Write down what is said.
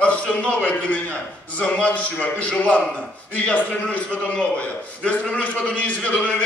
А все новое для меня заманчиво и желанно. И я стремлюсь в это новое. Я стремлюсь в эту неизведанную.